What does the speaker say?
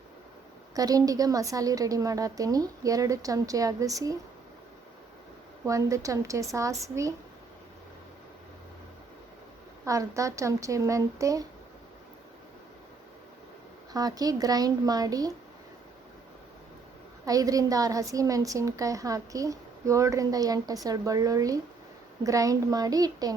ಕರಿಂಡಿಗೆ ಮಸಾಲೆ ರೆಡಿ ಮಾಡತ್ತೀನಿ. 2 ಚಮಚೆ ಅಗಸಿ, 1 ಚಮಚೆ ಸಾಸ್ವೆ, ಅರ್ಧ ಚಮಚೆ ಮೆಂತೆ ಹಾಕಿ ಗ್ರೈಂಡ್ ಮಾಡಿ, 5ರಿಂದ 6 ಹಸಿ ಮೆಣಸಿನ್ಕಾಯಿ ಹಾಕಿ, 7ರಿಂದ 8 ಎಸಳು ಬೆಳ್ಳುಳ್ಳಿ ಗ್ರೈಂಡ್ ಮಾಡಿ ಇಟ್ಟೇನಿ.